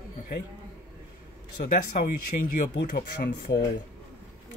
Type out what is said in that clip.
Okay, so that's how you change your boot option for.